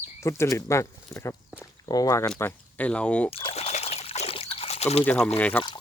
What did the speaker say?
ทุจริตบ้างนะครับ ก็ว่ากันไปไอ้เรา ก็ไม่รู้จะทำยังไงครับ